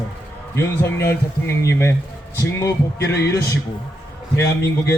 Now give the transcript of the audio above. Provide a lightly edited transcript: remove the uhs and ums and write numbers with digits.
윤석열 대통령님의 직무 복귀를 이루시고 대한민국의